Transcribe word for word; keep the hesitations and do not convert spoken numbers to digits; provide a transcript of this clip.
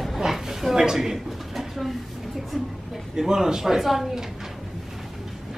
Thanks again. Next one. It went on strike. It's on you.